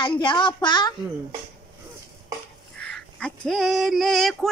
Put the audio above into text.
Anjaopa. Atene.